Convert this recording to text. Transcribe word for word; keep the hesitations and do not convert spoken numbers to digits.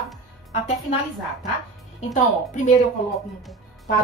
Até finalizar, tá? Então, ó, primeiro eu coloco um para